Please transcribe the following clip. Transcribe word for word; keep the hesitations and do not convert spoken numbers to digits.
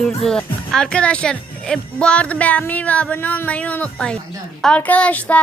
Arkadaşlar e, bu arada beğenmeyi ve abone olmayı unutmayın. Arkadaşlar.